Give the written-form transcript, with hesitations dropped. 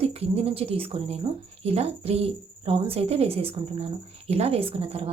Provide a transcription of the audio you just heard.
కింది నుంచి తీసుకొని నేను ఇలా 3 రౌండ్స్ అయితే వేసేసుకుంటున్నాను. ఇలా వేసుకున్న తర్వాత.